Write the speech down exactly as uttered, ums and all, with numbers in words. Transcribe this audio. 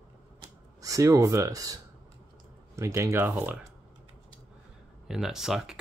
Seal Reverse. And a Gengar Holo. And that Psychic.